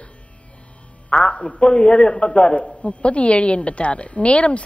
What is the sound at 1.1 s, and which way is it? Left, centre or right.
A man's voice, left.